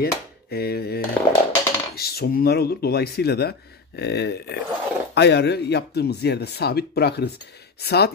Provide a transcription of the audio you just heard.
Somunlar olur. Dolayısıyla da ayarı yaptığımız yerde sabit bırakırız. Saat.